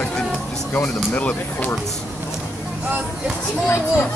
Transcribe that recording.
Like they just go into the middle of the courts. It's a small walk.